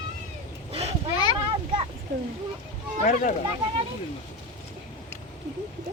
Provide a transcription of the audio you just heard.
বাইরে যাবা।